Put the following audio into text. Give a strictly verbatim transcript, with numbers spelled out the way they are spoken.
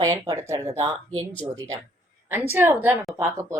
பயன்படுத்துறது தான் எண் ஜோதிடம். அஞ்சாவதா நம்ம பார்க்க போற.